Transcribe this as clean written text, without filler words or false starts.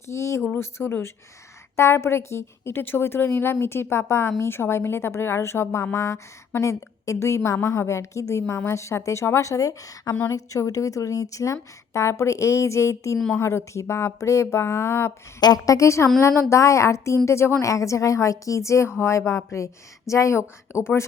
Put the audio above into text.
কি হুলুস থুলুস। তারপরে কি একটু ছবি তুলে নিলাম মিঠির পাপা আমি সবাই মিলে, তারপরে আরও সব মামা, মানে দুই মামা হবে আর কি, দুই মামার সাথে সবার সাথে আমরা অনেক ছবি টবি তুলে নিচ্ছিলাম। তারপরে এই যে এই তিন মহারথী, বাপরে বাপ, একটাকে সামলানো দায় আর তিনটে যখন এক জায়গায় হয় কি যে হয় বাপরে। যাই হোক, উপরে।